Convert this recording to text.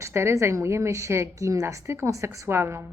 4 zajmujemy się gimnastyką seksualną.